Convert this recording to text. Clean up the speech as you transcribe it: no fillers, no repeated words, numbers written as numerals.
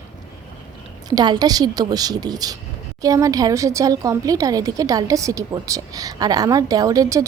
ডালটা সিদ্ধ বসিয়ে দিয়েছি। আমার ঢ্যাঁড়সের ঝাল কমপ্লিট, আর এদিকে ডালটা সিটি পড়ছে। আর আমার দেওরের যে